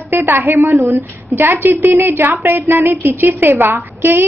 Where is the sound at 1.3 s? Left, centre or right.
Right.